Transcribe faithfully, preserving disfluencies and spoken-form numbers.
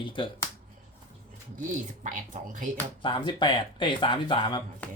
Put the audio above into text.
เกิด ยี่สิบแปดสองคลิครับ สามสิบแปดเอ้ยสามสิบสามครับ โอเค